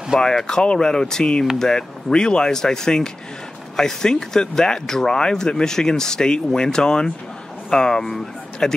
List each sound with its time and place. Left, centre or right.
0.1 s speech: centre
0.5 s speech: left